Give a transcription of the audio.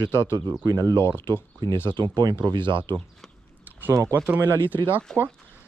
Gettato qui nell'orto, quindi è stato un po' improvvisato. Sono 4000 litri d'acqua.